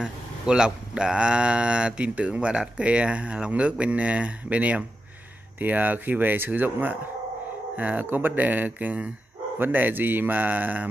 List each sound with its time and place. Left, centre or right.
0.0 s speech: centre